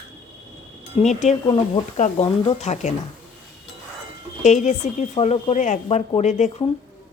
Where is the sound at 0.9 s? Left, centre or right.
Left.